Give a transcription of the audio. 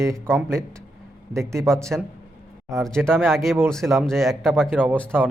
Complete, দেখতেই পাচ্ছেন। আর যেটা আমি আগেই বলছিলাম যে একটা পাখির অবস্থা।